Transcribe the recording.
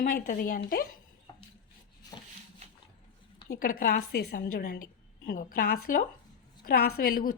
ఏమవుతుంది అంటే ఇక్కడ క్రాస్ తీసాం చూడండి, ఇంకో క్రాస్లో క్రాస్ వెలుగు.